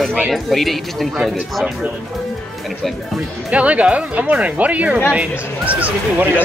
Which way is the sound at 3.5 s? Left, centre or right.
Right.